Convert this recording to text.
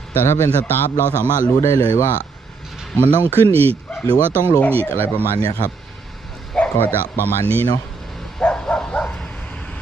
แต่ถ้าเป็น staff เราสามารถรู้ได้เลยว่า มันต้องขึ้นอีกหรือว่าต้องลงอีกอะไรประมาณเนี้ยครับ ก็จะประมาณนี้เนาะ